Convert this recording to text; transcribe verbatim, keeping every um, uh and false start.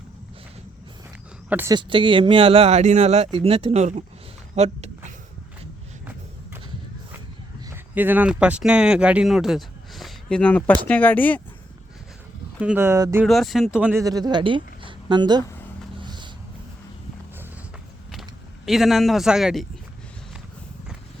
ಒಟ್ಟು ಶಿಸ್ತಾಗಿ ಎಮ್ಮೆ ಹಾಲು, ಆಡಿನ ಹಾಲು ಇದನ್ನೇ ತಿನ್ನೋರು ನಾವು ಒಟ್ಟು. ಇದು ನನ್ನ ಫಸ್ಟ್ನೇ ಗಾಡಿ ನೋಡ್ರಿ ಇದು. ಇದು ನನ್ನ ಫಸ್ಟ್ನೇ ಗಾಡಿ. ಒಂದು ದೀಡ್ ವರ್ಷ ಹಿಂದೆ ತೊಗೊಂಡಿದ್ರಿ ಇದು ಗಾಡಿ ನಂದು. ಇದು ನಂದು ಹೊಸ ಗಾಡಿ.